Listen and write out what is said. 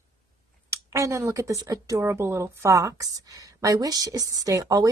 And then look at this adorable little fox. My wish is to stay always.